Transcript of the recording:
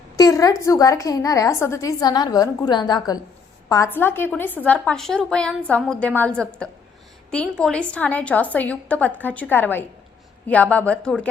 तिर्रट जुगार खेळणाऱ्या 37 जणांवर गुन्हा दाखल. 5,19,500 रुपयांचा मुद्देमाल जप्त. तीन पोलीस ठाण्याच्या संयुक्त पथकाची कारवाई. याबाबत थोडक्यात.